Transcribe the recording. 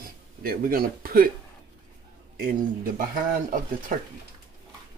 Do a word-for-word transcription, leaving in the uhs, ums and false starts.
That we're gonna put in the behind of the turkey.